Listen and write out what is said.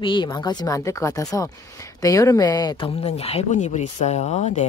이 망가지면 안 될 것 같아서, 네, 여름에 덮는 얇은 이불이 있어요. 네.